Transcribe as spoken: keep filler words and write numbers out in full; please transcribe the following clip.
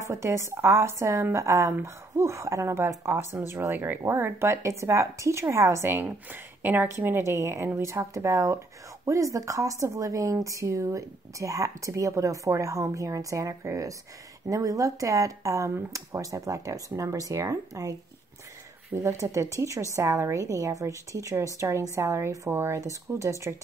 With this awesome, um, whew, I don't know about if awesome is a really great word, but it's about teacher housing in our community. And we talked about what is the cost of living to, to, ha- to be able to afford a home here in Santa Cruz. And then we looked at, um, of course, I blacked out some numbers here. I We looked at the teacher's salary, the average teacher starting salary for the school district.